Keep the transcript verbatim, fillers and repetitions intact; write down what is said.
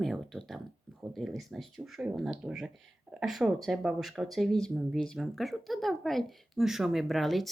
Ми ото там ходили з Настюшею, вона теж. А що це, бабушка, оце візьмемо, візьмемо. Кажу, та давай. Ну що ми брали?